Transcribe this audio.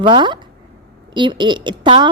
வ தா.